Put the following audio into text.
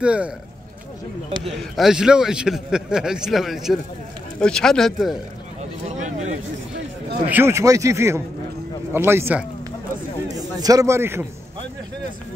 عجله وعجل، عجله وعجل. شحال هاد بجوج بغيتي فيهم؟ الله يسهل. السلام عليكم.